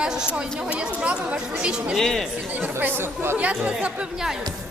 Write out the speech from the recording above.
Каже, що у нього є справи важливіші, ніж засідання Європейського. Я вас запевняю.